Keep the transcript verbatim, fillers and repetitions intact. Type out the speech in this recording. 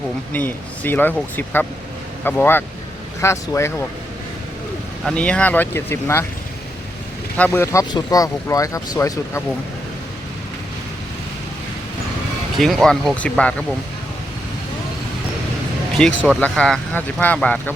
ผมนี่ สี่ร้อยหกสิบ ครับ เขาบอกว่าค่าสวยครับผม อันนี้ ห้าร้อยเจ็ดสิบ นะ ถ้าเบอร์ท็อปสุดก็ หกร้อย ครับ สวยสุดครับผม ขิงอ่อน หกสิบ บาทครับผม พริกสดราคา ห้าสิบห้า บาทครับ